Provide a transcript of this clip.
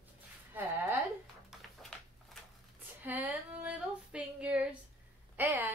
Had 10 little fingers and